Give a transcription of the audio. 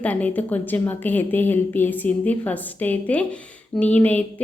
తనైతే కొంచెం మాకు అయితే హెల్ప్ చేసింది. ఫస్ట్ అయితే నేనైతే.